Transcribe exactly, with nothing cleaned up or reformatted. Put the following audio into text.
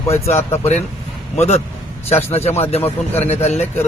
रुपयाचं आतापर्यंत मदत शासनाच्या माध्यमातून करण्यात आलेली आहे.